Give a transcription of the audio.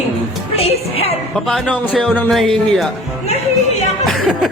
Please help. Paano ang sayaw ng nahihiya? Nahihiya.